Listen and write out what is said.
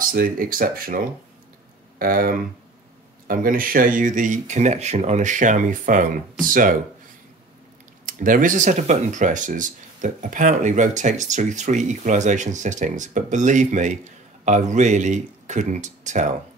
The Exceptional. I'm going to show you the connection on a Xiaomi phone. So there is a set of button presses that apparently rotates through three equalization settings, but believe me, I really couldn't tell.